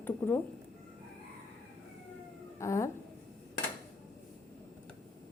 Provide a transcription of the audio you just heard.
টুকরো আর।